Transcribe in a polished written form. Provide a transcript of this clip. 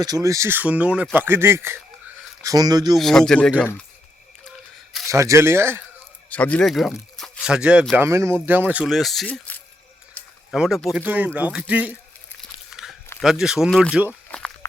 চলে এসেছি সুন্দরবনের প্রাকৃতিক সৌন্দর্য উপভোগ করতে। সাতজালিয়া গ্রাম। সাতজালিয়ায়, সাতজালিয়া গ্রাম। সাতজালিয়া গ্রামের মধ্যে আমরা চলে এসেছি। এমন একটা কিন্তু প্রকৃতি, তার যে সৌন্দর্য।